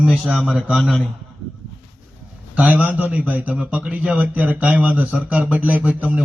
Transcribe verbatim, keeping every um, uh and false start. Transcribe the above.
હંમેશા અમારે કાનાણી. કાંઈ વાંધો નહીં ભાઈ, તમે પકડી જાવ અત્યારે, કાંઈ વાંધો, સરકાર બદલાય પછી તમને.